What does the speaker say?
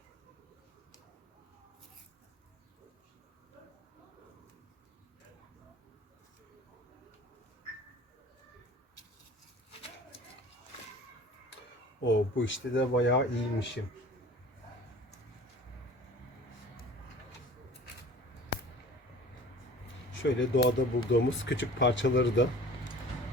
O bu işte de bayağı iyiymişim. Şöyle doğada bulduğumuz küçük parçaları da.